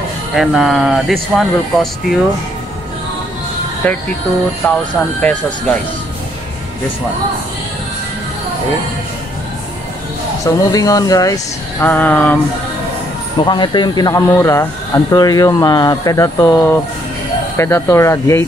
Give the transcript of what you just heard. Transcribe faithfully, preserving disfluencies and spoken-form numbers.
And uh, this one will cost you thirty-two thousand pesos guys. This one. Okay. So moving on guys, um, mukhang ito yung pinakamura, Anthurium uh, Pedato Pedatoradiatum.